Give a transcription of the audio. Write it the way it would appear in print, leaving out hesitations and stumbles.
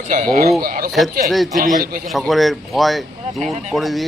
বহু ক্ষেত্রেই তিনি সকলের ভয় দূর করে দিয়ে।